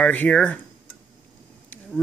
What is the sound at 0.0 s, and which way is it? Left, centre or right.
Speech, centre.